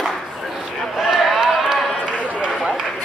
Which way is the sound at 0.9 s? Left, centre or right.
Centre.